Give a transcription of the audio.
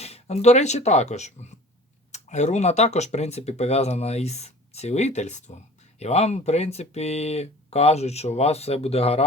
До речі, також. Руна також, в принципі, пов'язана із цілительством. І вам, в принципі, кажуть, що у вас все буде гаразд.